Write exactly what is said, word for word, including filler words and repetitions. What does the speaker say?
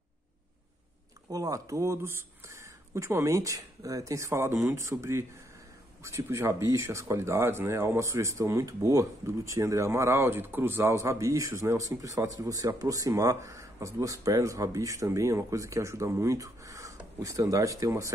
Olá a todos. Ultimamente é, tem se falado muito sobre os tipos de rabicho, as qualidades, né? Há uma sugestão muito boa do luthier André Amaral de cruzar os rabichos, né? O simples fato de você aproximar as duas pernas do rabicho também é uma coisa que ajuda muito o estandarte ter uma certa